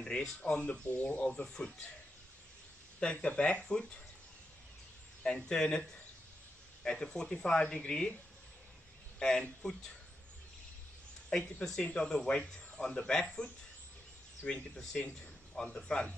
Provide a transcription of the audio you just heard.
Rest on the ball of the foot. Take the back foot and turn it at a 45 degree and put 80% of the weight on the back foot, 20% on the front.